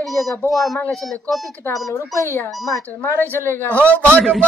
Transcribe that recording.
बौआ मांगे छलै कॉपी किताब ले रुपैया, मास्टर मारै छलै। हो भगवान।